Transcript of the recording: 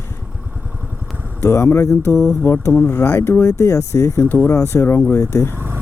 তো আমরা কিন্তু বর্তমান রাইট ওয়েতেই আছি, কিন্তু ওরা আছে রং ওয়েতে।